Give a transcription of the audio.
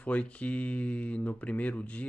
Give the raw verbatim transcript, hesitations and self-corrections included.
Foi que no primeiro dia.